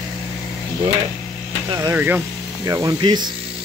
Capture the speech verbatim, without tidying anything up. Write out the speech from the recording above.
But, oh, there we go. Got one piece.